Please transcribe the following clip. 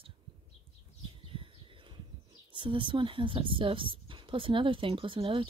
So this one has that stuff, plus another thing, plus another